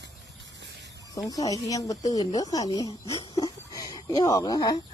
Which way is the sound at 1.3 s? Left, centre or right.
Left.